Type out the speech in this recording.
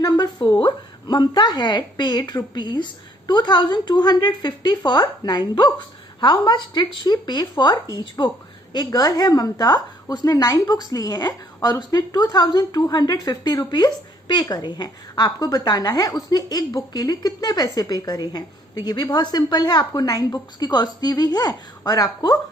Number 4, Mamta had paid rupees 2250 for 9 books. How much did she pay for each book? एक girl है ममता, उसने 9 books ली हैं और उसने 2250 रुपीज पे करे हैं। आपको बताना है उसने एक बुक के लिए कितने पैसे पे करे हैं। तो ये भी बहुत सिंपल है, आपको 9 बुक्स की कॉस्ट दी हुई है और आपको